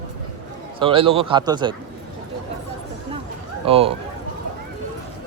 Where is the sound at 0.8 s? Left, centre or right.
Centre.